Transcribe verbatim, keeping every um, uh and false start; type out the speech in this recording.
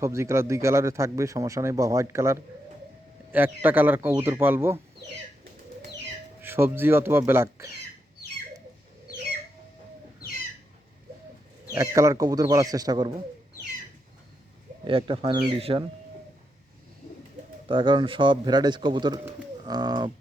সবজি কালার দুই কালারে থাকবে, সমস্যা নেই, বা হোয়াইট কালার, একটা কালার কবুতর পালবো, সবজি অথবা ব্ল্যাক, এক কালার কবুতর পালার চেষ্টা করব। এই একটা ফাইনাল ডিসিশন। তার কারণ সব ভ্যারাইটিস কবুতর।